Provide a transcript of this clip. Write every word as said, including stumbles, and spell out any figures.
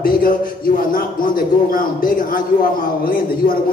Beggar. You are not one that go around begging. You are my lender. You are the one.